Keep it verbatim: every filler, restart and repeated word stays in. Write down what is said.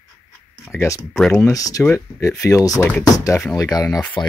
I guess, brittleness to it. It feels like it's definitely got enough fiber.